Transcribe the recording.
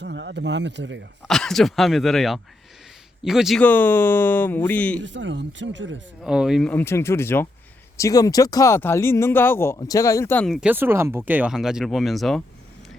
아주 마음에 들어요. 아주 마음에 들어요. 이거 지금 우리 일산은 엄청 줄였어요. 엄청 줄이죠. 지금 적화 달리 있는 거하고 제가 일단 개수를 한번 볼게요. 한 가지를 보면서.